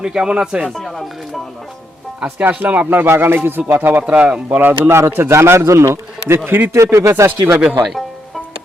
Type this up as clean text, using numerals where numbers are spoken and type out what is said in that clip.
আপনি কেমন আছেন? আলহামদুলিল্লাহ ভালো আছি। আজকে আসলাম আপনার বাগানে কিছু কথাবার্তা বলার জন্য আর হচ্ছে জানার জন্য যে ফ্রিতে পেঁপে চাষ কিভাবে হয়।